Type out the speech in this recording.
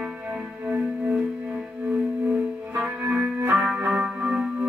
(no speech)